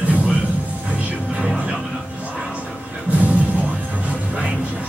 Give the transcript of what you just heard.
They were. They shouldn't have been dumb enough to stand so close to the fire. Rangers.